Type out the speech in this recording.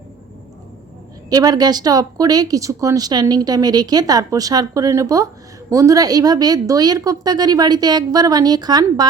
এবার গ্যাসটা অফ করে কিছুক্ষণ স্ট্যান্ডিং টাইমে রেখে তারপর সার্ভ করে নেব। বন্ধুরা, এইভাবে দইয়ের কোপ্তাকারি বাড়িতে একবার বানিয়ে খান।